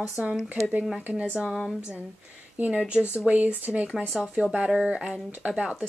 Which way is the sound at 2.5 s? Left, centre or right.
Right.